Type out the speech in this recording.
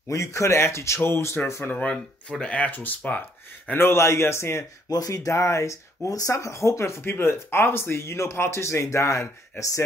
When you could have actually chose her for the run for the actual spot. I know a lot of you guys saying, well, if he dies, well, stop hoping for people that, obviously, you know, politicians ain't dying at